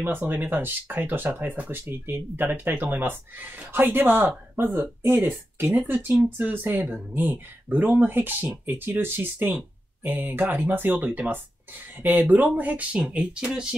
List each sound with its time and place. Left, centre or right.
0.0 s speech: right